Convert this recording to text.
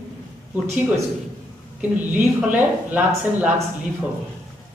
উঠি গৈছোঁ, কিন্তু লিভ হ'লে lux and lux live হ'ব।